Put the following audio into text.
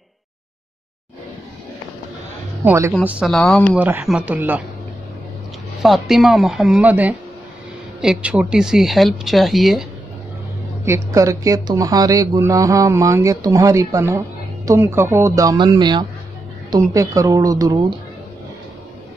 वालेकुम अस्सलाम व रहमतुल्लाह। फ़ातिमा मोहम्मद हैं, एक छोटी सी हेल्प चाहिए कि करके तुम्हारे गुनाह मांगे तुम्हारी पनाह, तुम कहो दामन में आ, तुम पे करोड़ों दुरूद।